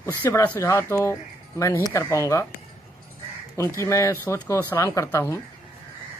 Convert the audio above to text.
उससे बड़ा सुझाव तो मैं नहीं कर पाऊँगा। उनकी मैं सोच को सलाम करता हूँ।